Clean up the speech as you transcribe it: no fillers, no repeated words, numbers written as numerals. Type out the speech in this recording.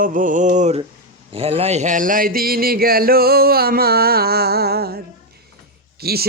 খবর, হেলাই হেলাই দিন গেল আমার। কিসে।